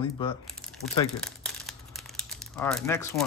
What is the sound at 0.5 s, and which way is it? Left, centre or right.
Crumpling, centre.